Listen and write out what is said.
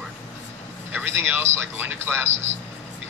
Everything else, like going to classes,